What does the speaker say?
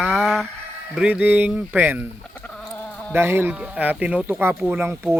Breeding pen. Dahil tinutuka po ng